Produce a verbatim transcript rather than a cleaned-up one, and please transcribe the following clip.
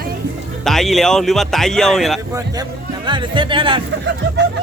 ตายอีแล้วหรือว่าตายเยี่ยวนี่ละ เก็บน้ำลายไปเซ็ตแน่นอน